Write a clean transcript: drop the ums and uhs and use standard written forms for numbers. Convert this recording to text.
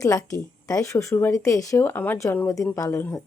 Lucky, তাই শ্বশুরবাড়িতে এসেও আমার জন্মদিন পালন হচ্ছে।